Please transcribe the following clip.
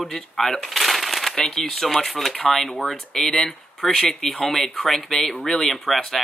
Thank you so much for the kind words, Aiden. Appreciate the homemade crankbait. Really impressed,